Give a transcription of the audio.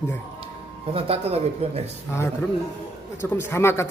네. 항상 따뜻하게 표현했습니다. 아, 그럼 조금 사막 같은.